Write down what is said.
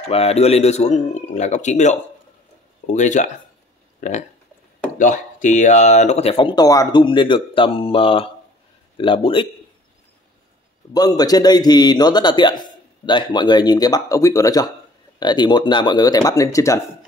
Và đưa lên đưa xuống là góc 90 độ. Ok chưa ạ? Đấy. Rồi thì nó có thể phóng to zoom lên được tầm là 4x. Vâng, và trên đây thì nó rất là tiện. Đây, mọi người nhìn cái bắt ốc vít của nó chưa? Đấy, thì một là mọi người có thể bắt lên trên trần.